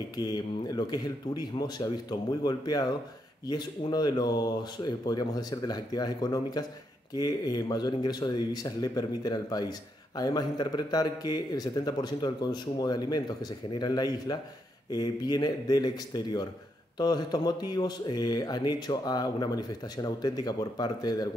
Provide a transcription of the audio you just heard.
Que lo que es el turismo se ha visto muy golpeado y es uno de los, podríamos decir, de las actividades económicas que mayor ingreso de divisas le permiten al país. Además, interpretar que el 70% del consumo de alimentos que se genera en la isla viene del exterior. Todos estos motivos han hecho a una manifestación auténtica por parte de algunos.